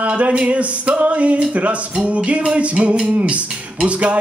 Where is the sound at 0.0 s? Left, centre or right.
Right.